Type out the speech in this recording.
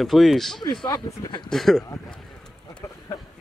Please. Somebody stop this man.